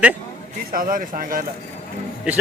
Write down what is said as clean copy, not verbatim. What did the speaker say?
30,000 आहे सांगायला.